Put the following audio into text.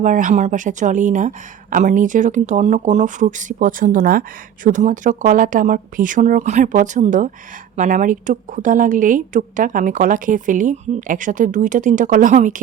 আবার আমার বাসায় চলেই না। আমার নিজেরও কিন্তু অন্য কোনো ফ্রুটসই পছন্দ না, শুধুমাত্র কলাটা আমার ভীষণ রকমের পছন্দ। মানে আমার একটু ক্ষুধা লাগলেই টুকটাক আমি কলা খেয়ে ফেলি, একসাথে 2টা 3টা কলাও আমি।